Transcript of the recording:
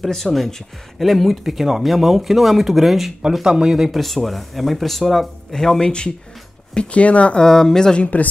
Impressionante. Ela é muito pequena, ó. Minha mão, que não é muito grande, olha o tamanho da impressora. É uma impressora realmente pequena, a mesa de impressão.